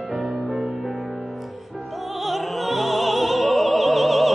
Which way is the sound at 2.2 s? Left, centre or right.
Centre.